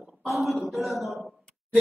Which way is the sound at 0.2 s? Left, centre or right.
Centre.